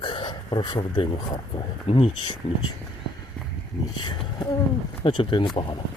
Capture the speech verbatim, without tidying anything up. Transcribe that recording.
Пройшов день у Харкові. Ніч, ніч, ніч. А, начебто і непогано.